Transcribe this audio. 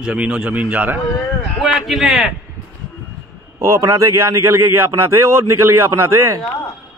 जमीनों जमीन जा रहा है। वो किने है? वो अपना ते गया, निकल के गया अपना ते, वो निकल गया अपना ते।